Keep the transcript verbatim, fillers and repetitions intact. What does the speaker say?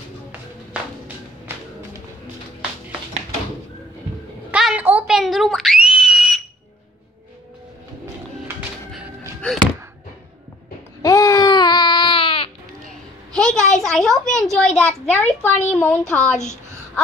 Can open room. Hey guys, I hope you enjoyed that very funny montage.